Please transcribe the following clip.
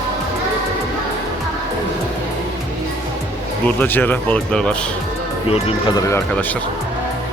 Burada cerrah balıkları var. Gördüğüm kadarıyla arkadaşlar.